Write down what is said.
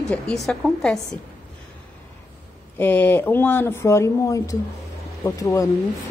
Isso acontece. Um ano flore muito, outro ano não.